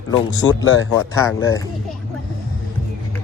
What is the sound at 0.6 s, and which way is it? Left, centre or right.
Speech, left.